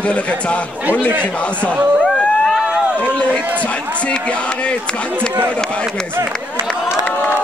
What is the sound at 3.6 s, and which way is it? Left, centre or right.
Speech, left.